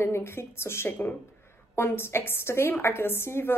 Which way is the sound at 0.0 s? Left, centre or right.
Left.